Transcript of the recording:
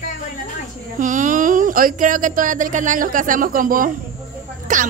Hoy creo que todas las del canal nos casamos con vos.